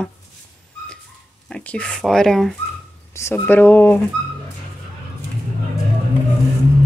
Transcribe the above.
Aqui fora sobrou.